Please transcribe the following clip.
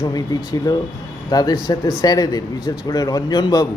সমিতি ছিল, তাদের সাথে স্যারেদের, বিশেষ করে রঞ্জনবাবু।